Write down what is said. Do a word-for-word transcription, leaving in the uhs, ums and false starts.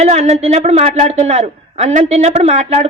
అన్నం తిన్నప్పుడు మాట్లాడుతున్నారు. అన్నం తిన్నప్పుడు మాట్లాడు.